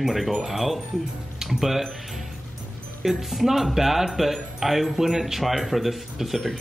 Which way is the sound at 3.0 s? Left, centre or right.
Centre.